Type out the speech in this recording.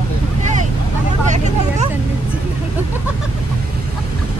আমি।